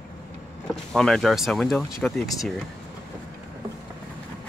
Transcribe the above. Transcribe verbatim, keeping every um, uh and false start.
Automatic driver's side window. Check out the exterior.